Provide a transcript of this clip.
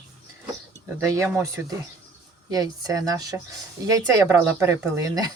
Додаємо сюди яйце наше. Яйце я брала перепелине.